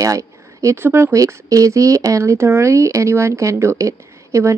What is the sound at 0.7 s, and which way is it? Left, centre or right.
Speech, right.